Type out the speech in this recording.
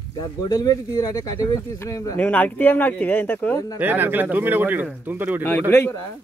గొడ్డలు పెట్టి తీరా అంటే కట్టె పెట్టి తీసుకున్నా. నువ్వు నరికితే ఏం నరికితే ఇంతకు? తూమిన కొట్టిడు, తూమితోటి కొట్టిడు.